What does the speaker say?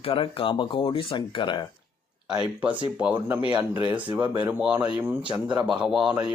சங்கர காமகோடி சங்கர. ஐப்பசி பௌர்ணமி அன்று சிவபெருமானையும் சந்திர பகவானையும்.